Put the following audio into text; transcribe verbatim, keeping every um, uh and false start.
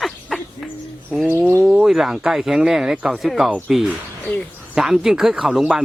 โอ้ยร่างกายแข็งแรงเลยเก้าสิบเก้าปี เออ ถามจริงเคยเข้าโรงพยาบาล